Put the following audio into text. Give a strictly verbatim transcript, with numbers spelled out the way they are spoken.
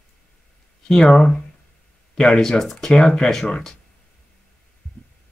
Here, there is a scale threshold.